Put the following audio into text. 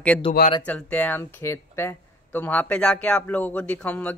के दोबारा चलते हैं हम खेत पे, तो वहाँ पे जाके आप लोगों को दिखाऊंगा।